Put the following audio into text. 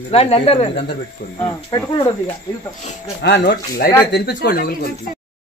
రండి అందరు. అందరు పెట్టుకోండి. పెట్టుకుని ఇక. నోట్ లైట్ తినిపించుకోండి ఒకరికొకరు.